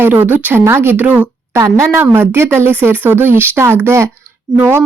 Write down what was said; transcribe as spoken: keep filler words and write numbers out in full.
ಇರೋದು ಚೆನ್ನಾಗಿದ್ರು ತನ್ನನ್ನ ಮಧ್ಯದಲ್ಲಿ ಸೇರ್ಸೋದು ಇಷ್ಟ ಆಗದೆ ನೋ.